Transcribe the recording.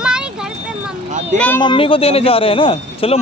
हमारे घर पे मम्मी। तो मम्मी को देने जा रहे हैं ना, चलो।